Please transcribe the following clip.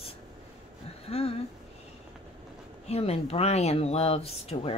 Uh-huh. Him and Brian loves to wear